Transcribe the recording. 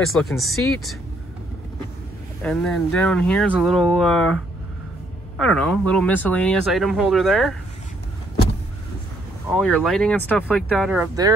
Nice looking seat. And then down here's a little, I don't know, little miscellaneous item holder there. All your lighting and stuff like that are up there.